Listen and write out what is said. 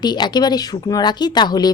একেবারে শুকনো রাখি তাহলে।